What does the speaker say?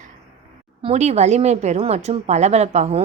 முடி வலிமை பெறும் மற்றும் பளபளப்பாகவும்.